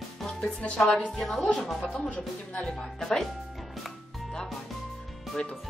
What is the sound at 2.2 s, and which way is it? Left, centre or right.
Speech, centre.